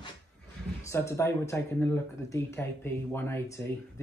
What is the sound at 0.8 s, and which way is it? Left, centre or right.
Speech, centre.